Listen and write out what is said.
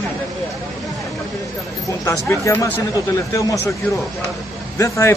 Λοιπόν, τα σπίτια μας είναι το τελευταίο μας οχυρό. Δεν θα